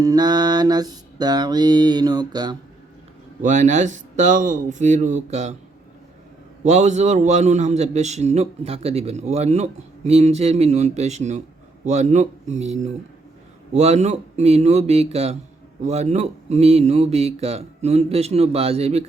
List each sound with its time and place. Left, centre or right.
0.0 s mantra: centre
3.4 s speech: right
6.6 s a man's voice: right